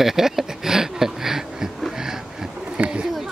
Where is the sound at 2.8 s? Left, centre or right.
Right.